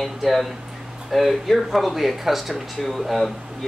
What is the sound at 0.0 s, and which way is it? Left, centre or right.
A man's voice, centre.